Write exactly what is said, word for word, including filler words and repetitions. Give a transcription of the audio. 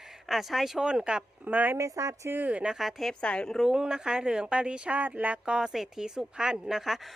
อ่าชายชนกับไม้ไม่ทราบชื่อนะคะ เทพสายรุ้งนะคะ เหลืองปริชาติและก็เศรษฐีสุพรรณนะคะ